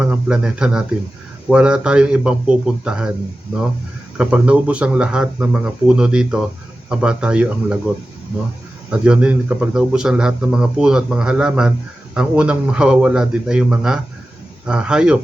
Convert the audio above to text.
Ang planeta natin. Wala tayong ibang pupuntahan, no? Kapag naubos ang lahat ng mga puno dito, aba tayo ang lagot, no? At yun din, kapag naubos ang lahat ng mga puno at mga halaman, ang unang mawawala din ay yung mga hayop.